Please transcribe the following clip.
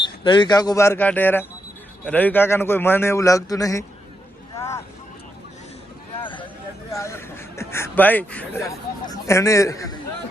રવિ કાકો બહાર કાઢે હેરા. રવિ કાકાનું કોઈ માને એવું લાગતું નહીં ભાઈ એમને.